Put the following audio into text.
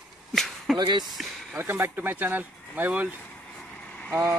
Hello guys, welcome back to my channel, my world.